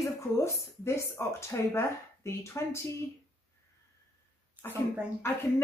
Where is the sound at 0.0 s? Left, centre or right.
Left.